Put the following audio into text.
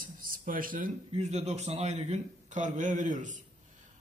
Siparişlerin %90 aynı gün kargoya veriyoruz.